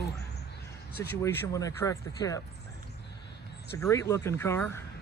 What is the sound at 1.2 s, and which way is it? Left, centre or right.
Speech, centre.